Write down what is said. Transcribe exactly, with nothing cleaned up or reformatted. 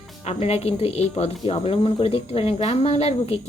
আপনারা কিন্তু এই পদ্ধতি অবলম্বন করে দেখতে পারেন। গ্রাম বাংলার বুকে।